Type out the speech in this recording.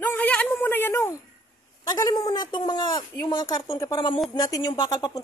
Nong, hayaan mo muna yan, Nong. Tanggalin mo muna yung mga karton para ma-move natin yung bakal papunta.